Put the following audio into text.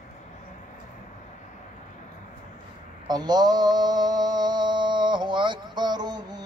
الله أكبر.